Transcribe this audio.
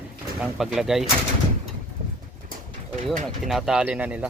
Ang paglagay. So yun, tinatali na nila.